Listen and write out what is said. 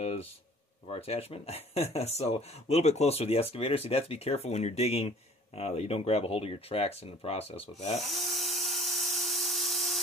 Of our attachment. So a little bit closer to the excavator, so you have to be careful when you're digging that you don't grab a hold of your tracks in the process with that.